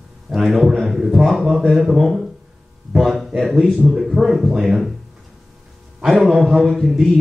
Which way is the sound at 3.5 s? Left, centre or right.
Centre.